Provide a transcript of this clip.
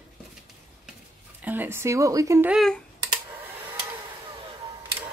And let's see what we can do.